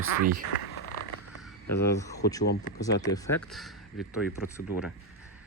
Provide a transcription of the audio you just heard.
Свій. Я зараз хочу вам показати ефект від тої процедури.